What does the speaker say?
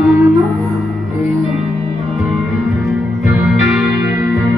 Not real.